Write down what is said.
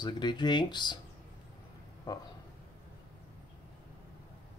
Os ingredientes. Ó.